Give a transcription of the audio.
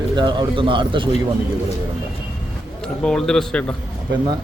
അടുത്ത ഷോയ്ക്ക് വന്നിരിക്കും കുറേ പേരുണ്ട്. അപ്പോൾ all the best ചേട്ടാ. അപ്പോൾ എന്നാൽ.